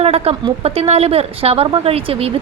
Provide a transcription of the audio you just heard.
അടക്കം 34 പേർ ഷവർമ കഴിച്ച് വിവിധ